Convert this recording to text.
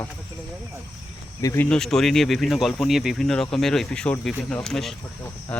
বিভিন্ন স্টোরি নিয়ে, বিভিন্ন গল্প নিয়ে, বিভিন্ন রকমের এপিসোড, বিভিন্ন রকমের।